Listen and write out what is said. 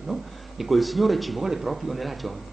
No? Ecco, il Signore ci vuole proprio nella gioia.